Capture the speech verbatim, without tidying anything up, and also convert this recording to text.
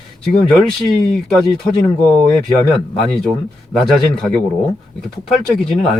지금 열 시까지 터지는 거에 비하면 많이 좀 낮아진 가격으로 이렇게 폭발적이지는 않을.